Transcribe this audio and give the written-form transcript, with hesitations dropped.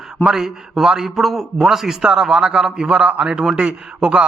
మరి వారు ఇప్పుడు బోనస్ ఇస్తారా, వానాకాలం ఇవ్వరా అనేటువంటి ఒక